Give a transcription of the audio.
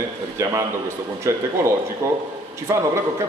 Richiamando questo concetto ecologico, ci fanno proprio capire.